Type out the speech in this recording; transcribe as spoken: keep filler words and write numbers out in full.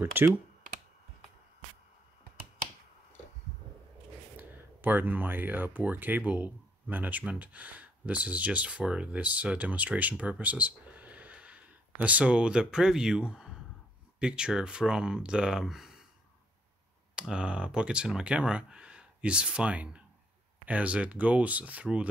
Two. Pardon my uh, poor cable management. This is just for this uh, demonstration purposes. Uh, so the preview picture from the uh, Pocket Cinema camera is fine as it goes through the